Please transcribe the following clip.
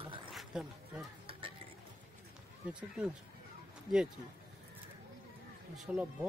चलो चलो, देख सकते हैं ये चीज़ माशाल्लाह।